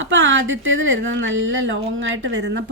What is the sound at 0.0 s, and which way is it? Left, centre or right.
A woman's voice, right.